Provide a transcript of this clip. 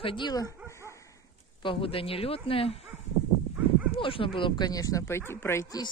Ходила. Погода нелетная. Можно было бы, конечно, пойти пройтись.